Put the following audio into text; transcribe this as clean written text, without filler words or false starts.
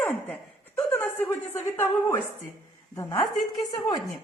Гляньте, хто до нас сьогодні завітав у гості? До нас, дітки, сьогодні.